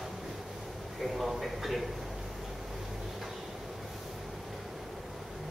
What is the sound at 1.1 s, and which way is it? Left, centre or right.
Speech, centre.